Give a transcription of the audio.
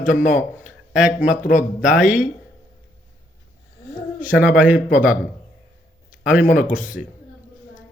জন্য একমাত্র দায়ী সেনাবাহিনীর প্রধান আমি মনে করছি।